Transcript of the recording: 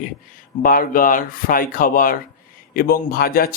Burger, fry খাবার এবং ভাজা।